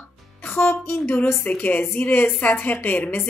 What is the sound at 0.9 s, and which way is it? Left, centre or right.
A woman's voice, left.